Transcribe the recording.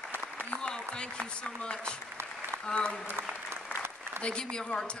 You all, thank you so much. They give me a hard time.